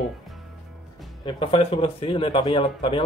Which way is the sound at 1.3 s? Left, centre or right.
Centre.